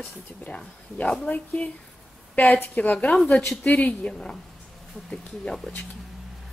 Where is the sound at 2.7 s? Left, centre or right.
Left.